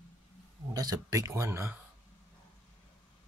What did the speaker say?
Oh, that's a big one, huh?